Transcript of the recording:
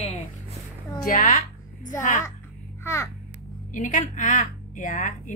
Ja, H. H. Ini kan A ya.